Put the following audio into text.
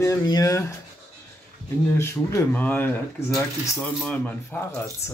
Der mir in der Schule mal hat gesagt, ich soll mal mein Fahrrad zeigen.